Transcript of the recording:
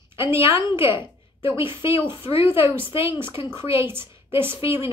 And the anger that we feel through those things can create this feeling